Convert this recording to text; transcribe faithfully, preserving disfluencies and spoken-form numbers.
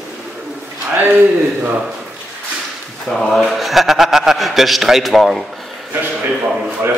Alter! Ist ja hart. Der Streitwagen. Der Streitwagen.